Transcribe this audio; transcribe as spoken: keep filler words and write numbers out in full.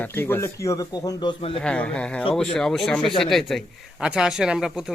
কি করলে কি হবে, কখন ডোজ মারলে কি হবে, হ্যাঁ হ্যাঁ হ্যাঁ সব কিছু অবশ্যই অবশ্যই আমরা সেটাই চাই। আচ্ছা আসেন আমরা প্রথম।